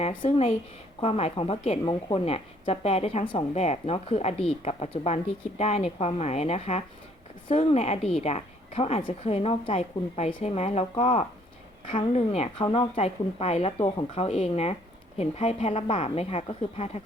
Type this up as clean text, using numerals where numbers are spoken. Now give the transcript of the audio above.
ซึ่งในความหมายของพระเกศมงคลเนี่ยจะแปลได้ทั้งสองแบบเนาะคืออดีตกับปัจจุบันที่คิดได้ในความหมายนะคะ ซึ่งในอดีตอ่ะเขาอาจจะเคยนอกใจคุณไปใช่ไหมแล้วก็ ครั้งหนึ่งเนี่ยเขานอกใจคุณไปแล้วตัวของเขาเองนะ เห็นไพ่แพ้รับบาปไหมคะ ก็คือพระทัก